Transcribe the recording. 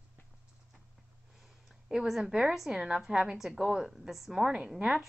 It was embarrassing enough having to go this morning.